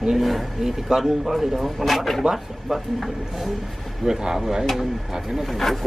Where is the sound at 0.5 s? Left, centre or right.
Centre.